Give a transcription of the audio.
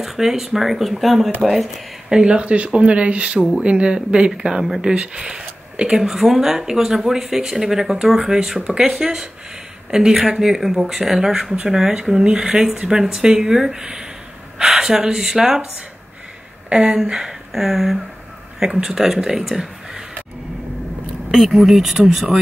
Geweest, maar ik was mijn camera kwijt. En die lag dus onder deze stoel in de babykamer. Dus ik heb hem gevonden. Ik was naar Bodyfix en ik ben naar kantoor geweest voor pakketjes. En die ga ik nu unboxen. En Lars komt zo naar huis. Ik heb nog niet gegeten. Het is bijna 2 uur. Sarah Lizzie slaapt. En hij komt zo thuis met eten. Ik moet nu het stomste ooit.